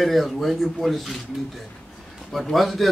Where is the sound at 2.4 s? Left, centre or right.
Centre.